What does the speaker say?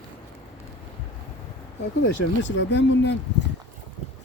Arkadaşlar mesela ben bundan